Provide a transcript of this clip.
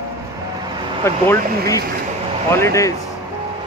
The Golden Week holidays.